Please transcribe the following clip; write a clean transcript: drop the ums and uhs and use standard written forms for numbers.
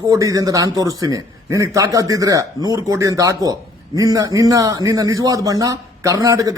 ಕೋಟಿ ಇದೆ ಅಂತ ನಾನು ತೋರಿಸ್ತೀನಿ. ನಿನಗೆ ತಾಕತ್ತಿದ್ರೆ 100 ಕೋಟಿ ಅಂತ ಹಾಕು. ನಿನ್ನ ನಿನ್ನ ನಿನ್ನ ನಿಜವಾದ ಬಣ್ಣ ಕರ್ನಾಟಕ.